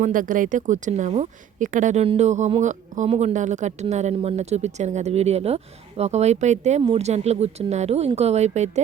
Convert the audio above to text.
దగ్గర అయితే కూర్చున్నాము. ఇక్కడ రెండు హోమగుండాలు కట్టున్నారని మొన్న చూపించాను కదా వీడియోలో. ఒకవైపు అయితే 3 జంటలు కూర్చున్నారు, ఇంకో వైపు అయితే.